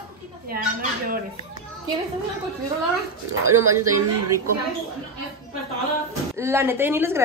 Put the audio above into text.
Ya, no llores. ¿Quieres hacer un cochino, Laura? Ay, no manches, está bien rico. La neta, ya ni les grabé.